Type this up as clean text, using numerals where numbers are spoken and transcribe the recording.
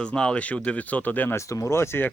Знали, що в 911 році, як